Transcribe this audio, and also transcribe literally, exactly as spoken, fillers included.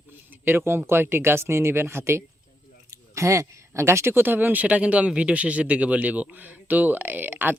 এরকম কয়েকটি গাছ নিয়ে নেবেন হাতে। হ্যাঁ, গাছটি কোথায় পাবেন সেটা কিন্তু আমি ভিডিও শেষের দিকে বলে দেবো। তো।